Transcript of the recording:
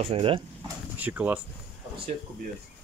Да? Вообще классно. Об сетку бьет.